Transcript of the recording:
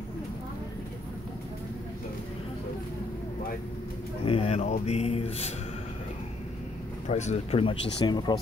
And all these prices are pretty much the same across